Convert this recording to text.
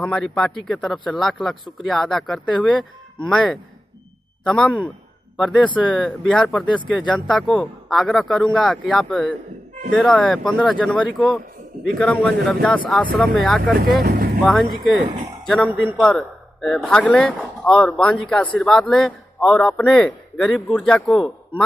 हमारी पार्टी के तरफ से लाख लाख शुक्रिया अदा करते हुए मैं तमाम प्रदेश, बिहार प्रदेश के जनता को आग्रह करूंगा कि आप 13-15 जनवरी को विक्रमगंज रविदास आश्रम में आकर के बहन जी के जन्मदिन पर भाग लें और बहन जी का आशीर्वाद लें और अपने गरीब गुर्जा को।